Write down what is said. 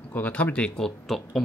これから食べていこうと思